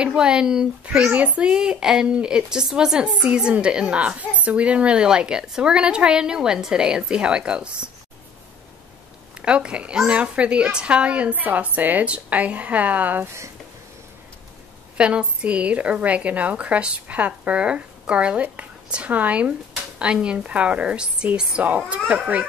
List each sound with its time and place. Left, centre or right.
0.0 s a woman's voice: centre
9.4 s a woman's voice: centre
15.0 s a woman's voice: centre